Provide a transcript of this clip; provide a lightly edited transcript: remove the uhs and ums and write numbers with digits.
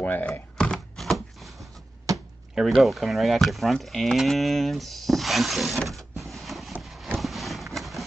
Way. Here we go, coming right at you front and center.